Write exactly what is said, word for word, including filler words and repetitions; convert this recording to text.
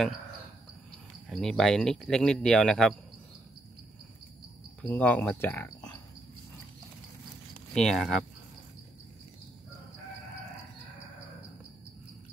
อันนี้ใบนิดเล็กนิดเดียวนะครับ เพิ่งงอกมาจาก เนี่ยครับ